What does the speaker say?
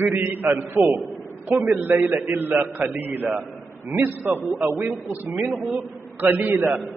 3 and 4. Qumil layla illa qalila, nisfahu aw inqus minhu qalila.